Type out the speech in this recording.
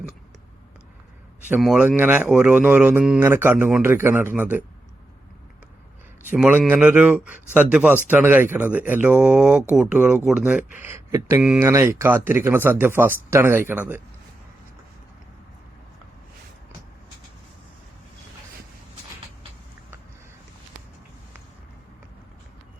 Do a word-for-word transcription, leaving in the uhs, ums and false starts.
പക്ഷെ മോളിങ്ങനെ ഓരോന്ന് ഓരോന്നിങ്ങനെ കണ്ടുകൊണ്ടിരിക്കുകയാണ് ഇടുന്നത്. പക്ഷെ മോളിങ്ങനൊരു സദ്യ ഫസ്റ്റാണ് കഴിക്കണത്. എല്ലാ കൂട്ടുകളും കൂടുന്ന് ഇട്ടിങ്ങനെ കാത്തിരിക്കണ സദ്യ ഫസ്റ്റാണ് കഴിക്കണത്.